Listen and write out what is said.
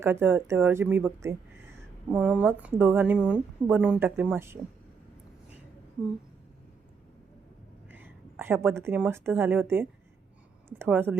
का तव्यावरचे मी बघते, म्हणून मग दोघांनी मिळून बनवून टाकले मासे. अशा पद्धतीने मस्त झाले होते. थोडासा.